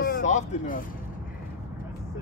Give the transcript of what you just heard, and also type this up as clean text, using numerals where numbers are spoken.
Soft enough.